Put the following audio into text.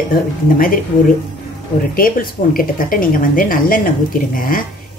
இந்த மாதிரி ஒரு டேபிள் ஸ்பூன் கிட்டத்தட்ட நீங்கள் வந்து நல்லெண்ணெய் ஊற்றிடுங்க.